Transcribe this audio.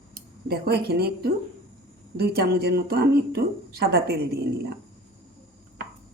দেখো এখানে একটু 2 চামচের মতো আমি একটু সাদা তেল দিয়ে নিলাম।